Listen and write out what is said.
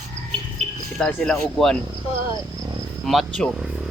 Kita sila ugwan. Macho.